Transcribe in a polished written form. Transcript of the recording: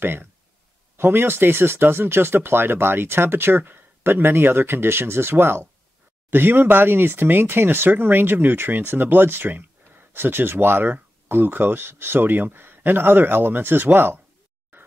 Homeostasis doesn't just apply to body temperature, but many other conditions as well. The human body needs to maintain a certain range of nutrients in the bloodstream, such as water, glucose, sodium, and other elements as well.